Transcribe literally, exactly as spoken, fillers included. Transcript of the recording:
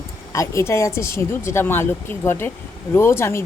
আর এটাই আছে সিঁদুর, যেটা মা লক্ষ্মীর ঘটে রোজ আমি।